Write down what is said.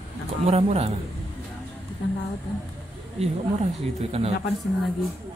Kok murah-murah, Mas? Ikan laut kan. Iya, kok murah segitu ikan laut? Kapan sini lagi?